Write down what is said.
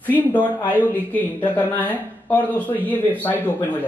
feem.io लिख के inter करना है और दोस्तों ये वेबसाइट ओपन हो जाएगी।